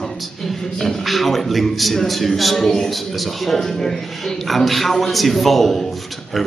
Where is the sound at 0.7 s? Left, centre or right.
Centre.